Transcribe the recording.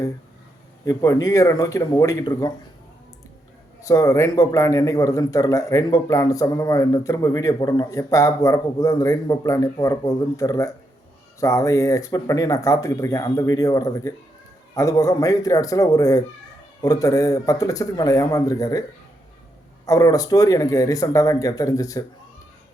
இப்போ நியூ இயரை நோக்கி நம்ம ஓடிக்கிட்டு இருக்கோம். So rainbow plan என்றைக்கு வருதுன்னு தெரில. ரெயின்போ பிளான் சம்மந்தமாக என்ன திரும்ப வீடியோ போடணும். எப்போ ஆப் வரப்போகுது, அந்த ரெயின்போ பிளான் எப்போ வரப்போகுதுன்னு தெரில. ஸோ அதை எக்ஸ்பெக்ட் பண்ணி நான் காத்துக்கிட்டு இருக்கேன் அந்த வீடியோ வர்றதுக்கு. அதுபோக மைவித்ரி ஆர்ட்ஸில் ஒருத்தர் 10 லட்சத்துக்கு மேலே ஏமாந்துருக்காரு. அவரோட ஸ்டோரி எனக்கு ரீசெண்டாக தான் தெரிஞ்சிச்சு.